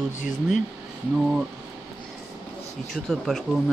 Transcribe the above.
Желтизны, но и что-то пошло у нас.